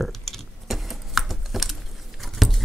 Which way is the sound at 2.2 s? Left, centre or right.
Centre.